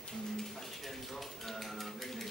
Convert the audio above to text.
Vendendo.